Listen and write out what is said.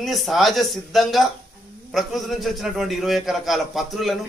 సహజ సిద్ధంగా ప్రకృతి నుంచి వచ్చినటువంటి 21 రకాల పత్రులను.